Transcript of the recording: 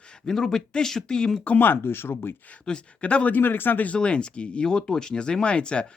Він робить те, що ти йому командуєш робити. Тобто, коли Володимир Олександрович Зеленський і його оточення займається.